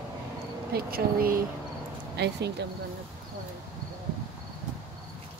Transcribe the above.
Actually, I think I'm gonna park.